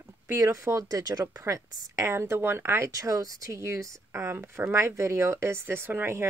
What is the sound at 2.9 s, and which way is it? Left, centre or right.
Speech, right.